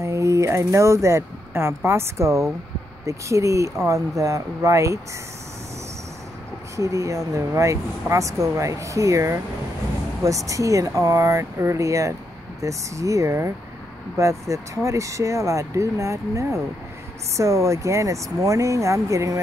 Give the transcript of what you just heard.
I know that Bosco, the kitty on the right, Bosco right here, was TNR earlier this year, but the tortoiseshell I do not know. So again, it's morning. I'm getting ready.